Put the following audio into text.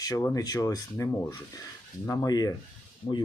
Що вони чогось не можуть. На мою.